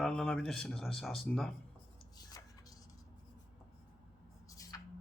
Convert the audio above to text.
Yararlanabilirsiniz esasında.